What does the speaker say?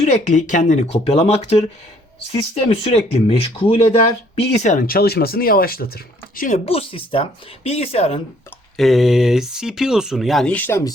Sürekli kendini kopyalamaktır. Sistemi sürekli meşgul eder. Bilgisayarın çalışmasını yavaşlatır. Şimdi bu sistem bilgisayarın CPU'sunu yani işlemcisini